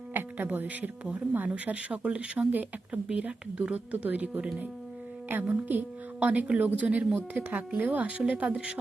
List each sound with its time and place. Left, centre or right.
0.1 s speech: right
2.5 s a woman's voice: right
3.1 s a woman's voice: right